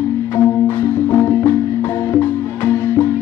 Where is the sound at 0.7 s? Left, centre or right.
Left.